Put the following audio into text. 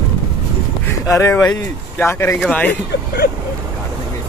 अरे भाई क्या करेंगे भाई, काट देंगे।